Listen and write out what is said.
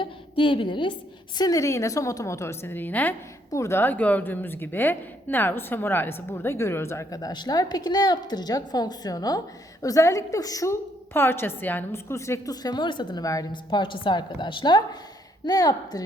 Diyebiliriz. Siniri yine somatomotor siniri yine burada gördüğümüz gibi nervus femoralis'i burada görüyoruz arkadaşlar. Peki ne yaptıracak fonksiyonu? Özellikle şu parçası, yani musculus rectus femoris adını verdiğimiz parçası arkadaşlar ne yaptıracak?